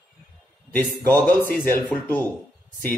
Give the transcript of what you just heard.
This goggles is helpful to see.